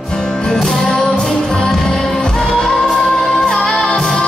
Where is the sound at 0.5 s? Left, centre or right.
Centre.